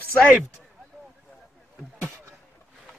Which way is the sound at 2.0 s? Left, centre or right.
Right.